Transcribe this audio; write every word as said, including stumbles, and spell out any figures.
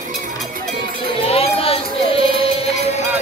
Tètè lè ṣe.